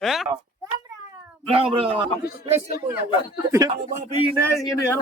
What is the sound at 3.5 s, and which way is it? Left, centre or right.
Speech, centre.